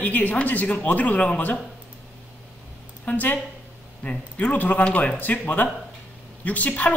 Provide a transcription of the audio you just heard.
이게 현재 지금 어디로 돌아간 거죠? 현재? 네, 여기로 돌아간 거예요. 즉 뭐다? 68로.